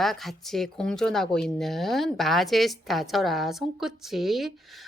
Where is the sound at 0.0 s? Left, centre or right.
Centre.